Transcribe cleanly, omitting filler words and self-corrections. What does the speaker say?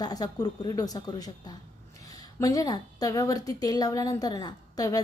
असा कुरकुरीत डोसा करू शकता. म्हणजे ना तव्यावरती तेल लावल्यानंतर ना तव्या.